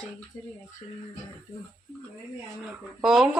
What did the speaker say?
ഓൻ.